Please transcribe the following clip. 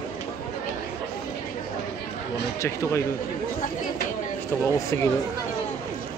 うわ、めっちゃ人がいる。人が多すぎる。